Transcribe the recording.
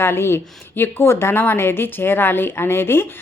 ఎక్కువ ధనం అనేది చేరాలి అనేది.